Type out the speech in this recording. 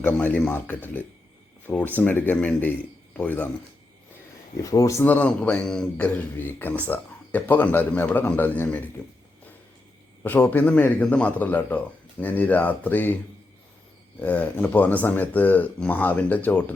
അങ്കമാലി മാർക്കറ്റിൽ ഫ്രൂട്ട്സ് മേടിക്കാൻ വേണ്ടി പോയതാണ്. ഈ ഫ്രൂട്ട്സ് എന്ന് പറഞ്ഞാൽ നമുക്ക് ഭയങ്കര ഒരു വീക്ക്നെസ്സാണ്. എപ്പോൾ കണ്ടാലും എവിടെ കണ്ടാലും ഞാൻ മേടിക്കും. ഇപ്പോൾ ഷോപ്പിൽ നിന്ന് മേടിക്കുന്നത് മാത്രമല്ല കേട്ടോ, ഞാൻ ഈ രാത്രി ഇങ്ങനെ പോകുന്ന സമയത്ത് മാവിന്റെ ചോട്ടിൽ.